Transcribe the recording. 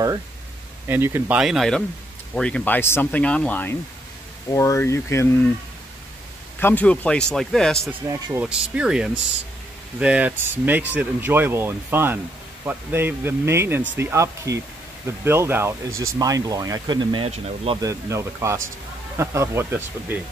And you can buy an item, or you can buy something online, or you can come to a place like this that's an actual experience that makes it enjoyable and fun. But the maintenance, the upkeep, the build out is just mind-blowing. I couldn't imagine. I would love to know the cost of what this would be.